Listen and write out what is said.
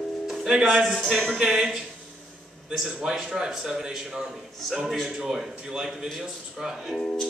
Hey guys, it's Paper Cage. This is White Stripes, Seven Nation Army. Hope you enjoy. If you like the video, subscribe.